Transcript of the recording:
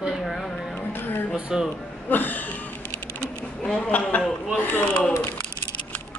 Floating around right now. What's up? What's up?